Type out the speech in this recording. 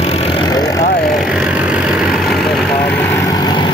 Ah, é.